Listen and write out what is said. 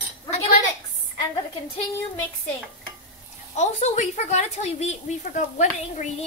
We're gonna mix. I'm gonna continue mixing. Also, we forgot to tell you, we forgot one ingredient.